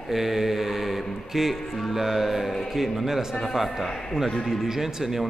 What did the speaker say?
Che non era stata fatta una due diligence né